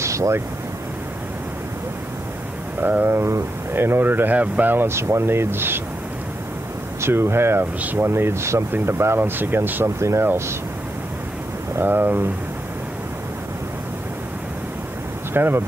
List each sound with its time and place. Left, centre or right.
0.0 s a sound: right
2.8 s speech: right
7.0 s speech: right
8.1 s speech: right
9.8 s speech: right
11.7 s speech: right
15.3 s speech: right